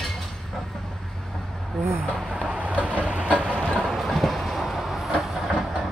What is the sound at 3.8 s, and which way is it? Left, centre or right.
Train, centre.